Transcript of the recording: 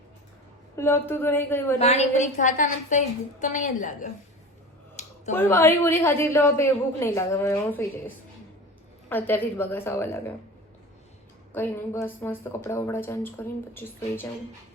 લાગતું તો નહીં કઈ બનાવ્યું. પાણીપુરી ખાતા નથી તો ભૂખ તો નહીં જ લાગે. પણ પાણીપુરી ખાધી એટલે હવે ભૂખ નહીં લાગે મને, હું સુઈ જઈશ. અત્યારથી જ બગાસ આવવા લાગે. કંઈ નહીં, બસ મસ્ત કપડાં વપડા ચેન્જ કરીને પછી સુઈ જાઉં.